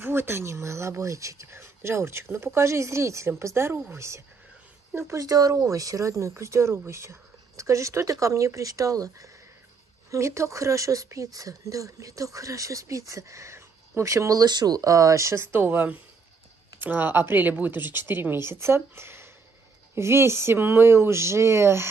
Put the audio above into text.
Вот они, мои лабайчики. Жаурчик, ну покажи зрителям, поздоровайся. Ну поздоровайся, родной, поздоровайся. Скажи, что ты ко мне пристала? Мне так хорошо спится. Да, мне так хорошо спится. В общем, малышу 6 апреля будет уже 4 месяца. Весим мы уже...